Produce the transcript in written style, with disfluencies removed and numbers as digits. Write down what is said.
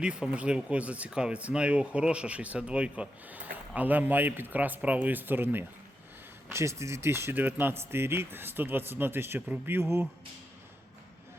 Ліфа, можливо, когось зацікавить. Ціна його хороша, 62, але має підкрас правої сторони. Чистий 2019 рік, 121 тисяча пробігу.